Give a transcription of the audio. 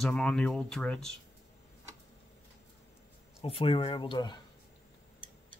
I'm on the old threads. Hopefully we're able to